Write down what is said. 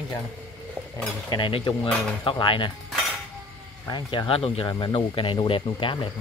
Cái này nói chung thoát lại nè, bán cho hết luôn rồi mà nu cái này nu đẹp, nu cám đẹp.